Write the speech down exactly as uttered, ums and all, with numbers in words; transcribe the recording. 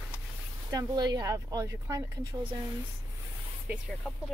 Down below you have all of your climate control zones, space for your cup holder.